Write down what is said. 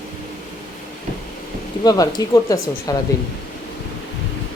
কি ব্যাপার, কি করতেছো সারাদিন?